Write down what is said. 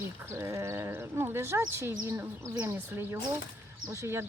Ну, лежачий, він винесли його, бо що я.